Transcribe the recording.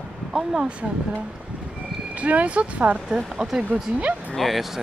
O masakra. Czy on jest otwarty o tej godzinie? Nie, jeszcze.